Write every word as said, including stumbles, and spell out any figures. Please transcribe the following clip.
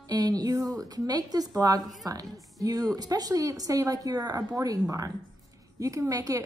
And you can make this blog fun. You, especially say like you're a boarding barn. You can make it